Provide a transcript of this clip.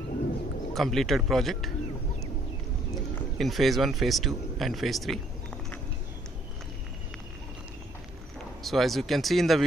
Completed project in phase 1, phase 2 and phase 3. So as you can see in the